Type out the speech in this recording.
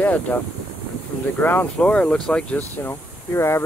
From the ground floor, it looks like just, you know, your average.